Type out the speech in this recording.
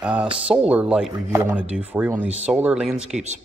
Solar light review I want to do for you on these solar landscape.